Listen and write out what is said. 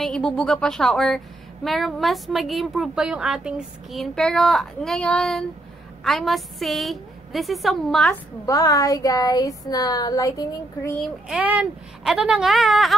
Ibubuga pa siya or meron, mas mag-improve pa yung ating skin. Pero ngayon, I must say, this is a must buy, guys, na lightening cream. And eto na nga,